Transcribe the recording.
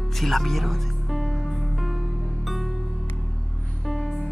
¿Sí la vieron?